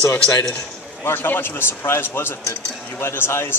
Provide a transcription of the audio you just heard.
So excited. Mark, how much of a surprise was it that you went as high as